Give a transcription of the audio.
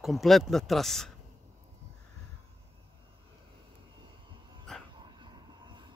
Kompletna trasa.